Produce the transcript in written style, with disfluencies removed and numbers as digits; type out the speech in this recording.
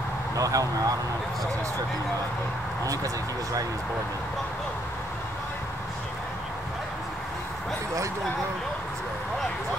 No helmet. I don't know what he's tripping about, but only because he was riding his board. How you doing, bro? This guy.